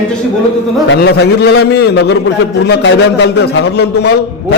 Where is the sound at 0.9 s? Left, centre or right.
Left.